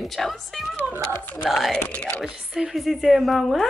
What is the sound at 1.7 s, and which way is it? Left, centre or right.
Speech, centre.